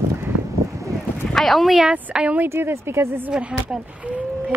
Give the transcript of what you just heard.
I only do this because this is what happened.